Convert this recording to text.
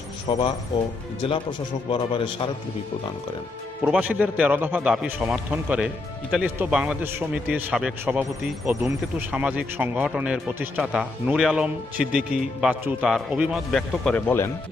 সভা ও জেলা প্রশাসক বরাবরের স্মারকলিপি প্রদান করেন। প্রবাসীদের ১৩ দফা দাবি সমর্থন করে ইতালিস্থ বাংলাদেশ সমিতির সাবেক সভাপতি ও ধূমকেতু সামাজিক সংগঠনের প্রতিষ্ঠাতা নূরে আলম সিদ্দিকী বাচ্চু তার অভিমত ব্যক্ত করে বলেন,